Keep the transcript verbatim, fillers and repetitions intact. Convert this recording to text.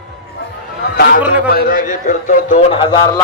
दादू बैरागी फिरतो दोन हजार.